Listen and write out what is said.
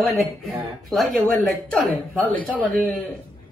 ဝဲန့ၣ် ဖျီက့ၤဝဲလဲၤကၠီၣ်န့ၣ် ဖျီလဲၤကၠီၣ်လီၤဒီး